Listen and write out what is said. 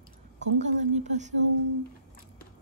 건강한 입 하세요.